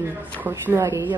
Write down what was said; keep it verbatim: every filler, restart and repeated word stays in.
Continuarei.